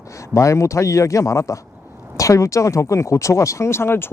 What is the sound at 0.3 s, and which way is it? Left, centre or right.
Speech, left.